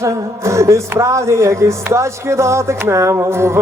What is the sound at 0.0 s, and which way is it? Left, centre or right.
Music, right.